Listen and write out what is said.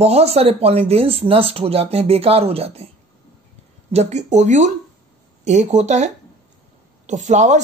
बहुत सारे pollen grains नष्ट हो जाते हैं, बेकार हो जाते हैं, जबकि ओव्यूल एक होता है। तो फ्लावर।